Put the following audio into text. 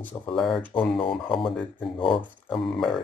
Of a large unknown hominid in North America.